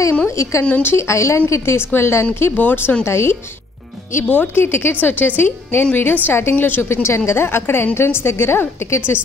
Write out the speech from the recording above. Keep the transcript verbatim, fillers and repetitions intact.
Time ఇక్కడ నుంచి ఐలాండ్కి తీసుకువెళ్ళడానికి బోట్స్ ఉంటాయి. ఈ బోట్కి టికెట్స్ వచ్చేసి నేను వీడియో స్టార్టింగ్లో చూపించాను కదా, అక్కడ ఎంట్రన్స్ దగ్గర టికెట్స్.